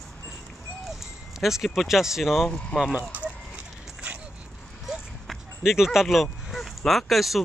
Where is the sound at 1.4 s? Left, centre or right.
Centre.